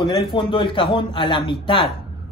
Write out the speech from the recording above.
Poner el fondo del cajón a la mitad.